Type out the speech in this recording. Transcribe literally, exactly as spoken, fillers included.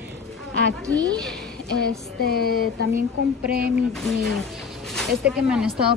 Aquí, este, también compré mi, mi, este que me han estado